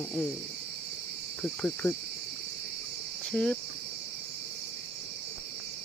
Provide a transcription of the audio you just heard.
เออ พึกพึกพึก ชึบ